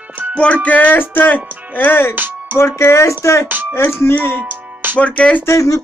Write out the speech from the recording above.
Porque este es mi.